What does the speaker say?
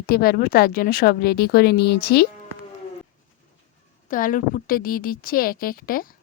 দিতে পারবো, তার জন্য সব রেডি করে নিয়েছি। তো আলুর পুরটা দিয়ে দিচ্ছি এক একটা।